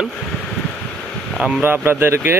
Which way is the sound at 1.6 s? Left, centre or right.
Right.